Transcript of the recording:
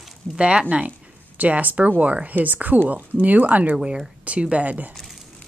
That night, Jasper wore his cool new underwear to bed.